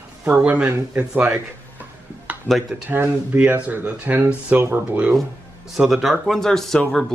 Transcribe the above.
For women, it's like the 10 BS or the 10 silver blue. So the dark ones are silver blue.